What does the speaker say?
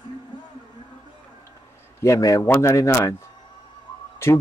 Yeah, man, 199. Two